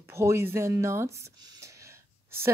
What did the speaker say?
Poison nuts.